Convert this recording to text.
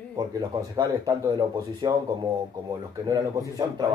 Porque los concejales, tanto de la oposición como los que no eran la oposición, trabajaban.